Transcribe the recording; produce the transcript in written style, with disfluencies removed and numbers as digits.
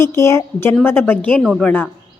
ಈಕೆಯ ಜನ್ಮದ ಬಗ್ಗೆ ನೋಡೋಣ.